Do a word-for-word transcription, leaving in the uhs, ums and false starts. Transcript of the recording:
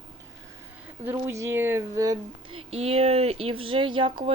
Друзі, в- і, і вже як.